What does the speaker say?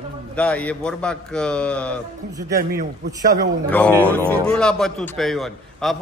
Da, e vorba că... Cum să dea mine? Ce avea omul? Că Ursu nu l-a bătut pe Ion. A